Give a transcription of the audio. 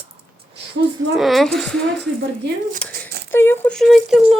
Що з лавки? Ти хочеш знімати свій бордель? Та я хочу знайти.